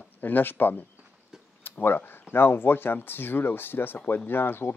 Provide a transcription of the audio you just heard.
Elle nage pas, mais voilà. Là, on voit qu'il y a un petit jeu là aussi. Là, ça pourrait être bien un jour.